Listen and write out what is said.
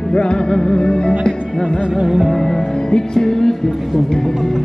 Brown. He choose before.